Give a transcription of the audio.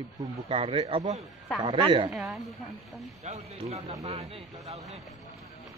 Bumbu kare apa? Kare ya? Ya, di santan. Tuh, ya.